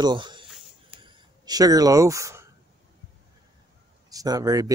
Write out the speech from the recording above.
Little sugar loaf. It's not very big.